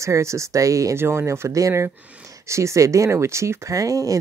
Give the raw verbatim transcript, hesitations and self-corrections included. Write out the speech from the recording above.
Her to stay and join them for dinner. She said dinner with Chief Payne and